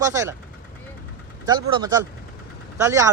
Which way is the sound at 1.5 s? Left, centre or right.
Centre.